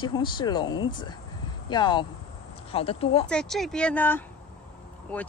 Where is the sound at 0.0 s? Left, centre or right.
Centre.